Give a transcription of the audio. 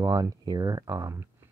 On here.